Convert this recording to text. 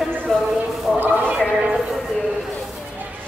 Smoking while on the grounds of the zoo.